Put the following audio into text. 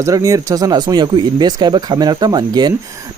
2100 na·song iako invest ka·eba kamaina gita man·gen.